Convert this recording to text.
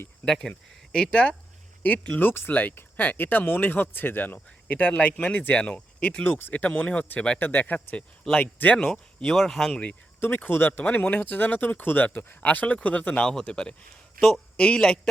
দেখেন, এটা it looks like, হ্যাঁ, এটা মনে হচ্ছে যেন, এটা লাইক মানে যেন, it looks এটা মনে হচ্ছে বা এটা দেখাচ্ছে, লাইক যেন, U R hungry তুমি ক্ষুধার্ত, মানে মনে হচ্ছে যেন তুমি ক্ষুধার্ত, আসলে ক্ষুধার্ত নাও হতে পারে। তো এই লাইকটা।